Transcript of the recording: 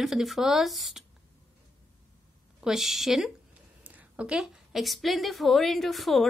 For the first question, okay, explain the 4 into 4.